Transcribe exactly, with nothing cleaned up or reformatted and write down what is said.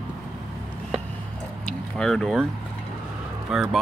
Fire door, fire box.